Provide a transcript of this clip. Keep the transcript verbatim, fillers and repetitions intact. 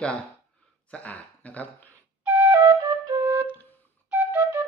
จะ สะอาดนะครับ